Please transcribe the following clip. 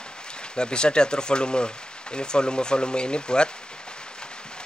Nggak bisa diatur volume. Ini volume-volume ini buat.